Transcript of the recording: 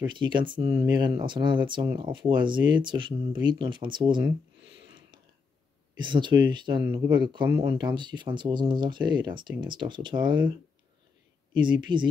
Durch die ganzen mehreren Auseinandersetzungen auf hoher See zwischen Briten und Franzosen ist es natürlich dann rübergekommen und da haben sich die Franzosen gesagt, hey, das Ding ist doch total easy peasy.